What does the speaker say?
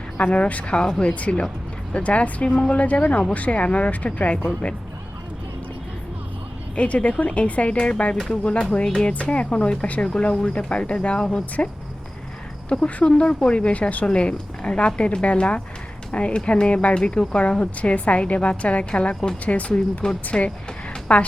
আনারস খাওয়া হয়েছিল। তো যারা শ্রীমঙ্গলে যাবেন অবশ্যই আনারসটা ট্রাই করবেন। এই যে দেখুন, এই সাইডের বারবিকিউগুলো হয়ে গিয়েছে, এখন ওই পাশেরগুলো উল্টে পাল্টে দেওয়া হচ্ছে। তো খুব সুন্দর পরিবেশ আসলে রাতের বেলা। এখানে বারবিকিউ করা হচ্ছে, সাইডে বাচ্চারা খেলা করছে, সুইম করছে, পাশে।